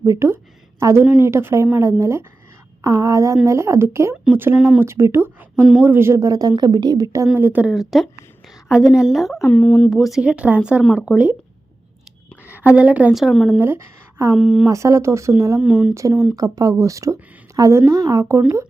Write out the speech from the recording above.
ಬಿಟ್ಟು ಅದನ್ನು ನೀಟಾಗಿ ಫ್ರೈ ಮಾಡಾದಮೇಲೆ, ಅದಾದಮೇಲೆ ಅದಕ್ಕೆ ಮುಚ್ಚಳನ ಮುಚ್ಚಿಬಿಟ್ಟು ಒಂದು 3 ವಿಷಲ್ ಬರೋ ತನಕ ಬಿಡಿ. ಬಿಟ್ಟಾದಮೇಲೆ ಈ ಥರ ಇರುತ್ತೆ. ಅದನ್ನೆಲ್ಲ ಒಂದು ಬೋಸಿಗೆ ಟ್ರಾನ್ಸ್ಫರ್ ಮಾಡ್ಕೊಳ್ಳಿ. ಅದೆಲ್ಲ ಟ್ರಾನ್ಸ್ಫರ್ ಮಾಡಿದ್ಮೇಲೆ ಆ ಮಸಾಲ ತೋರಿಸಿದ್ನಲ್ಲ ಮುಂಚೆನೇ ಒಂದು ಕಪ್ ಆಗುವಷ್ಟು, ಅದನ್ನು ಹಾಕ್ಕೊಂಡು.